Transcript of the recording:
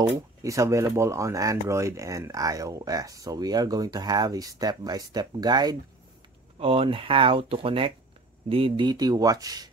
is available on Android and iOS. So we are going to have a step-by-step guide on how to connect the DTWatch